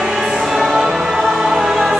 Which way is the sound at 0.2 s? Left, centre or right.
Centre.